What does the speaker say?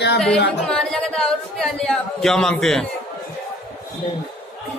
क्या मांगते हैं?